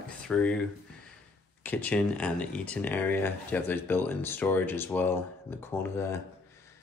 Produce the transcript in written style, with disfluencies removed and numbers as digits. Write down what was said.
Through kitchen and the eating area. Do you have those built-in storage as well in the corner there?